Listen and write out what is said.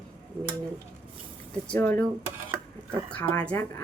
Menu. তো চলো তো খাওয়া যাক।